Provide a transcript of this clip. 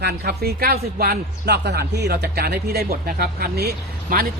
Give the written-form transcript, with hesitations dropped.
คันขับฟรี 90 วัน นอกสถานที่เราจัดการให้พี่ได้หมดนะครับ คันนี้มาใน